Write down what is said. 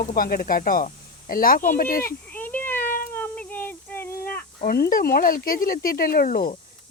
പങ്കെടുക്കാം കേട്ടോ. എല്ലാ കോമ്പറ്റീഷൻ ഉണ്ട് മോൾ. LKGയിൽ എത്തിയിട്ടല്ലേ ഉള്ളൂ.